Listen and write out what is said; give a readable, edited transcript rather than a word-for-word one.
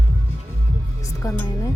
З тканини.